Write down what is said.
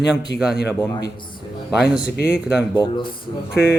그냥 b가 아니라 뭔 b? 마이너스 b. 그 다음에 뭐? 플러스.